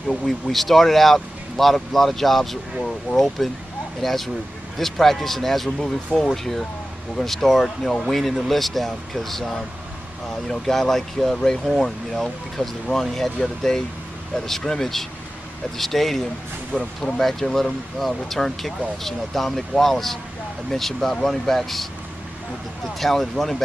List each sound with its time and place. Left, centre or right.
0.1 s speech: centre
3.1 s speech: right
4.0 s speech: centre
16.7 s speech: centre
17.2 s speech: centre
22.9 s speech: centre